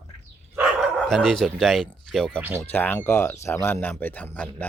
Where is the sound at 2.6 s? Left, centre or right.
Centre.